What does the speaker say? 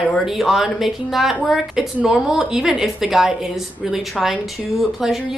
Priority on making that work. It's normal, even if the guy is really trying to pleasure you.